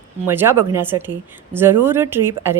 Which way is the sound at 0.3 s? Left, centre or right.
Centre.